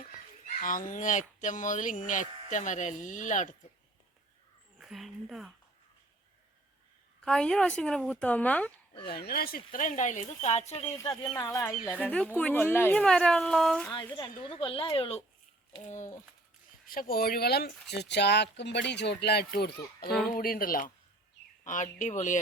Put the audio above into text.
അങ്ങറ്റം മുതൽ ഇങ്ങറ്റം വരെ എല്ലായിടത്തും. കണ്ടോ? കഴിഞ്ഞ പ്രാവശ്യം ഇങ്ങനെ പൂത്തോ അമ്മ? കഴിഞ്ഞ പ്രാവശ്യം ഇത്ര ഉണ്ടായില്ല. ഇത് കാച്ചു തുടങ്ങിയിട്ട് അധികം നാളായില്ല. ഇത് 2-3 കുഞ്ഞു മരമാണല്ലോ. ആ, ഇത് 2-3 കൊല്ലായുള്ളൂ. പക്ഷെ കോഴിവളം ചാക്കുംപടി ചോട്ടിലാ ഇട്ട് കൊടുത്തു. അതോടുകൂടി ഉണ്ടല്ലോ അടിപൊളിയായി.